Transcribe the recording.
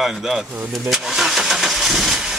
Inderdaad. Nou, dit ben ik.